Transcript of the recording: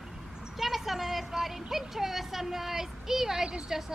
Gemma Summers riding Pintora Sunrise, E-Riders Dressage.